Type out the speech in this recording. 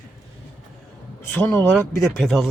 Son olarak bir de pedalı.